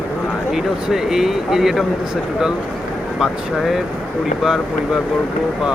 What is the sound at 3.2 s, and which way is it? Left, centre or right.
Speech, centre.